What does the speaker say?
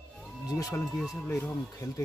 জিজ্ঞেস করলাম কী হয়েছে, বলে এরকম খেলতে।